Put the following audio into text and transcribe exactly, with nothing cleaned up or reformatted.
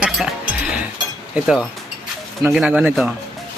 Ito. Anong ginagawa nito?